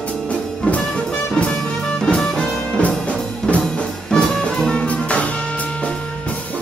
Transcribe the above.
(no speech)